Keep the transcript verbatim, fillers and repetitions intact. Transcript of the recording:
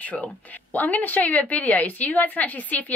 Well, I'm going to show you a video so you guys can actually see for